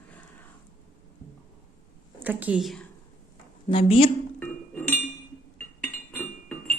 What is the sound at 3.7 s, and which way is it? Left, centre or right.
Speech, left.